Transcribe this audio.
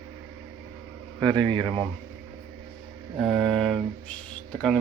Перевіримо. Така.